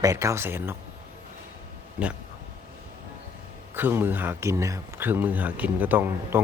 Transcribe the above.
8-9 แสนเนาะ เนี่ย เครื่องมือหากินนะครับ เครื่องมือหากินก็ต้อง